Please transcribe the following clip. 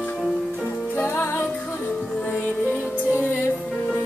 That guy could have played it differently.